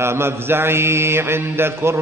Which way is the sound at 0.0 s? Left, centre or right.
Right.